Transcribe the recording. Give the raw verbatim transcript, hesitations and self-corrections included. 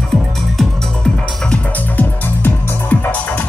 (no speech)